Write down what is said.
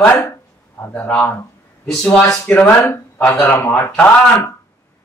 பதறான், விசுவாசிக்கிறவன் பதற மாட்டான்.